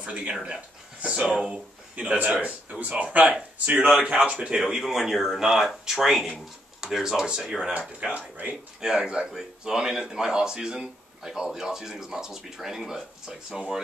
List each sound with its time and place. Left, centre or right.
0.0 s speech: right
3.9 s speech: centre
4.6 s speech: centre
8.0 s speech: right; by 13.7 s centre